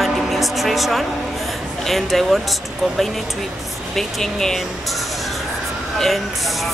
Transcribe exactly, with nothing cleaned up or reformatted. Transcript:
Administration, and I want to combine it with baking and and.